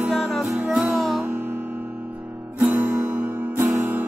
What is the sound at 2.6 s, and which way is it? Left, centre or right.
Guitar, right.